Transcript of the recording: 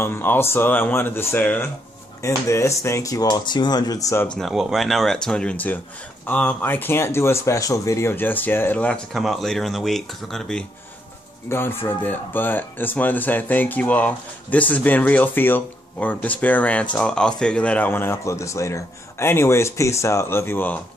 Also, I wanted to say in this, thank you all, 200 subs now. Well, right now we're at 202. I can't do a special video just yet. It'll have to come out later in the week because we're going to be gone for a bit. But I just wanted to say thank you all. This has been RealFeel or Despair Rants. I'll figure that out when I upload this later. Anyways, peace out. Love you all.